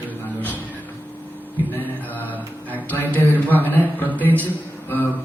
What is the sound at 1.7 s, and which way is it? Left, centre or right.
Speech, left.